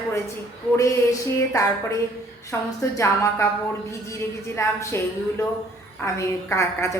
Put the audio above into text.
করেছি, করে এসে তারপরে সমস্ত জামা কাপড় ভিজিয়ে রেখেছিলাম, সেইগুলো আমি কাচা।